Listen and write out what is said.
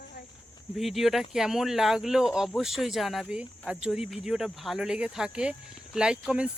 ভিডিওটা কেমন লাগলো অবশ্যই জানাবে, আর যদি ভিডিওটা ভালো লেগে থাকে লাইক কমেন্ট।